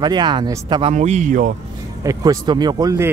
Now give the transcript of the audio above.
Variane, stavamo io e questo mio collega.